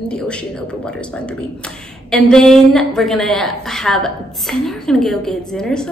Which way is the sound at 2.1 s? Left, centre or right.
Centre.